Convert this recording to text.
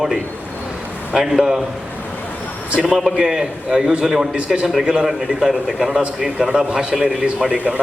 ನೋಡಿ. And cinema ಬಗ್ಗೆ usually ಒಂದು ಡಿಸ್ಕಷನ್ ರೆಗ್ಯುಲರ್ ಆಗಿ ನಡೀತಾ ಇರುತ್ತೆ. ಕನ್ನಡ ಸ್ಕ್ರೀನ್, ಕನ್ನಡ ಭಾಷೆಯಲ್ಲೇ ರಿಲೀಸ್ ಮಾಡಿ, ಕನ್ನಡ.